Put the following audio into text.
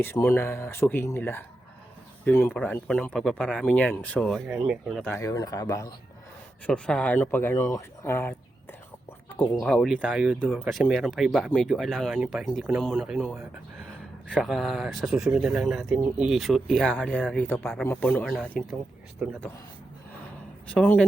Mismo na suhi nila. Yun yung paraan po ng pagpaparami niyan. So ayan, meron na tayo nakaabang. So sa ano pag ano at kukuha ulit tayo doon kasi meron pa iba medyo alanganin pa, hindi ko na muna kinuha. Saka sa susunod na lang natin ihahalina rito para mapunuan natin tong pwesto na to. So hanggang